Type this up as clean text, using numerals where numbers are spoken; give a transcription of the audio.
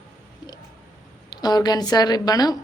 Organza ribbon.